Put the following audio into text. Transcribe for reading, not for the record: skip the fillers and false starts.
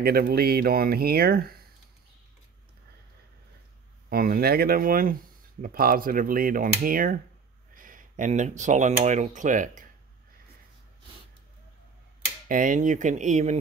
Negative lead on here, on the negative one, the positive lead on here, and the solenoidal click. And you can even